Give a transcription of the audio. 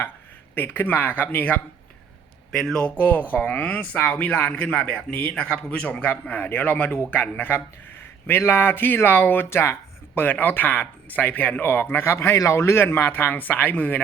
ติดขึ้นมาครับนี่ครับ เป็นโลโก้ของซาวมิลานขึ้นมาแบบนี้นะครับคุณผู้ชมครับเดี๋ยวเรามาดูกันนะครับ เวลาที่เราจะเปิดเอาถาดใส่แผ่นออกนะครับ ให้เราเลื่อนมาทางซ้ายมือ